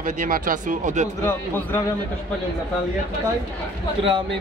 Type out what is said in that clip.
Nawet nie ma czasu Pozdrawiamy też panią Natalię tutaj, która